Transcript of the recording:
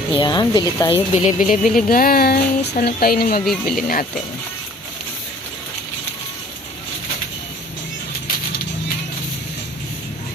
Yan, bili tayo. Bili, bili, bili guys. Hanap tayo na mabibili natin.